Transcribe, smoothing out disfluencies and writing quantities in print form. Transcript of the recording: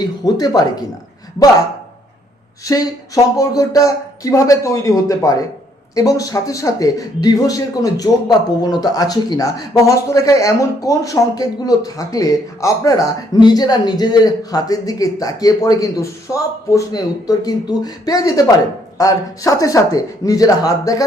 হতে পারে কিনা, বা সেই সম্পর্কটা কিভাবে তৈরি হতে পারে, এবং সাথে সাথে ডিভোর্সের কোনো যোগ বা প্রবণতা আছে কিনা, বা হস্তরেখায় এমন কোন সংকেতগুলো থাকলে আপনারা নিজেরা নিজেদের হাতের দিকে তাকিয়ে পড়ে কিন্তু সব প্রশ্নের উত্তর কিন্তু পেয়ে যেতে পারেন। আর সাথে সাথে নিজেরা হাত দেখা।